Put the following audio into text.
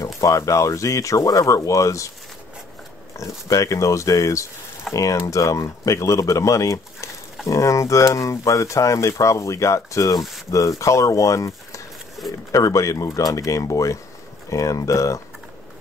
$5 each or whatever it was back in those days, and make a little bit of money. And then by the time they probably got to the color one, everybody had moved on to Game Boy, and